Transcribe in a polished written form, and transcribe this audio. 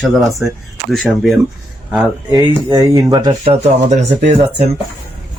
হাজার আছে 200 অ্যাম্পিয়ার। আর এই ইনভার্টারটা তো আমাদের কাছে পেয়ে যাচ্ছেন।